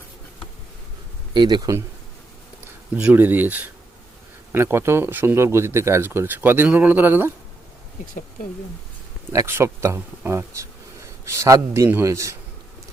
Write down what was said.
এই দেখুন জুড়ে দিয়েছে, মানে কত সুন্দর গতিতে কাজ করেছে। কদিন হলো বলো তো রাজাদা? এক সপ্তাহ। এক সপ্তাহ, আচ্ছা, 7 দিন হয়েছে।